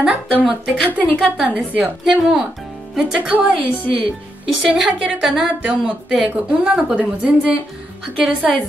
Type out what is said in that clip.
なと思って勝手に買ったんですよ。でもめっちゃ可愛いし、一緒に履けるかなって思って、これ女の子でも全然履けるサイズ。